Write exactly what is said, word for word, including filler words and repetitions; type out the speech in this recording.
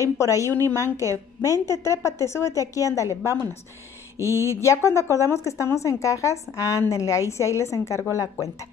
Por ahí un imán que, vente, trépate, súbete aquí, ándale, vámonos. Y ya cuando acordamos que estamos en cajas, ándenle, ahí sí, ahí les encargo la cuenta.